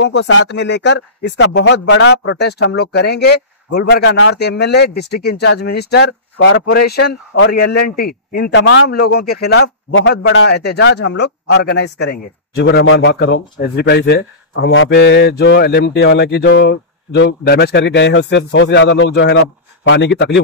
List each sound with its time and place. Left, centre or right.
0.0 s speech: left